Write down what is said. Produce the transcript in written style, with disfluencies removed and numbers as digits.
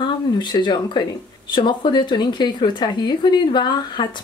هم نوش جان کنین. شما خودتون این کیک رو تهیه کنید و حتما.